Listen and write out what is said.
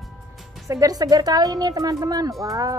Seger-seger kali nih teman-teman. Wow.